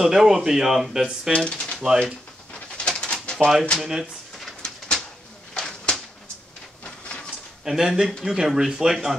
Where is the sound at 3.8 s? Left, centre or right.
Centre.